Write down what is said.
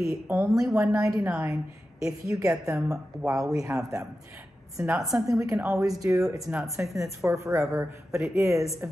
Only $199 if you get them while we have them. It's not something we can always do. It's not something that's for forever, but it is a